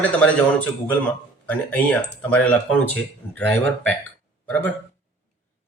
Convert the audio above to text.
તમારે જવાનું છે ગૂગલમાં અને અહીંયા તમારે લખવાનું છે ડ્રાઈવર પેક, બરાબર?